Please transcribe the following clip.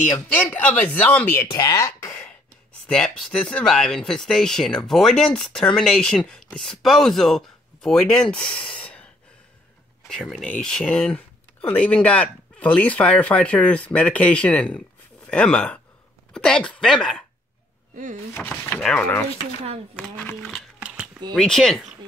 The event of a zombie attack. Steps to survive infestation. Avoidance, termination, disposal, avoidance, termination. Oh, they even got police, firefighters, medication, and FEMA. What the heck's FEMA? I don't know. Reach in.